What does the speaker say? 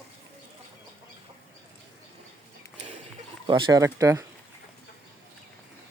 পাশে আর একটা।